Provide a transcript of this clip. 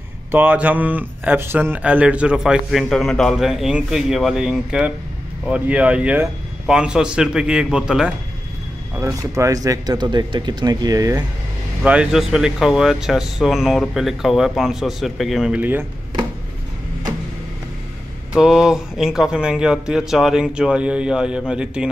तो आज हम एप्सन L805 printer में डाल रहे हैं इंक। ये वाली इंक है और ये आई है 580 रुपये की एक बोतल है। अगर इसके प्राइस देखते हैं तो देखते हैं कितने की है ये। प्राइस जो उस पर लिखा हुआ है 609 रुपये लिखा हुआ है, 580 रुपये की हमें मिली है। तो इंक काफ़ी महंगी आती है। 4 इंक जो आई है ये आई है मेरी 3।